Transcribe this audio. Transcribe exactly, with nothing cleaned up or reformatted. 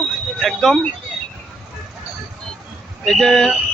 একদম এই যে।